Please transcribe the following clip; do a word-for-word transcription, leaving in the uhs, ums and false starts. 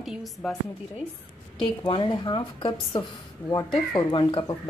Use basmati rice. Take one and a half cups of water for one cup of